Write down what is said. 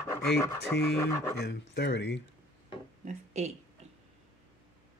18 and 30. That's 8.